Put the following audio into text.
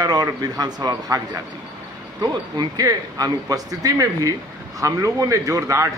और विधानसभा भाग जाती। तो उनके अनुपस्थिति में भी हम लोगों ने जोरदार।